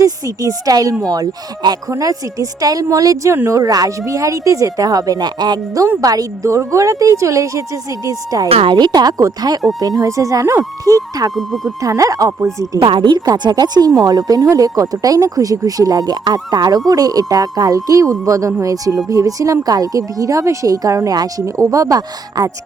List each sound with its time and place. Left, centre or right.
0.0 s speech: right
6.0 s speech: right
8.6 s speech: right
11.3 s speech: centre
11.8 s speech: right
12.8 s speech: right
13.2 s speech: right